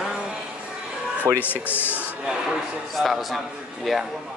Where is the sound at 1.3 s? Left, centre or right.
Left.